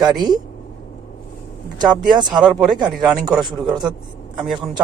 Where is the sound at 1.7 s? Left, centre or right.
Centre.